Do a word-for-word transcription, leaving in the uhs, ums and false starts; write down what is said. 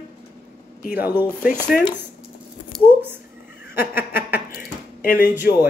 Eat our little fixings. Oops. And enjoy.